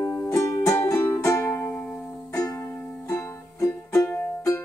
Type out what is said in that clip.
(no speech)